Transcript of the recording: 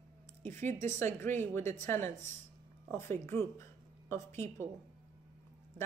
If you disagree with the tenets of a group of people,